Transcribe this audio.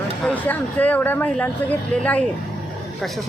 पैसे आमचं एवढ्या महिलांचं घेतलेलं आहे. कशा?